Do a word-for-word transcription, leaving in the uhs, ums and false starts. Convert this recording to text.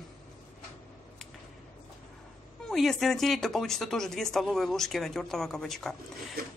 Ну, если натереть, то получится тоже две столовые ложки натертого кабачка.